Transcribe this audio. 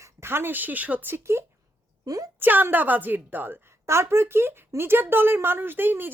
ধানের শীষ হচ্ছে কি চাঁদাবাজির দল। তারপরে কি নিজের দলের মানুষদের।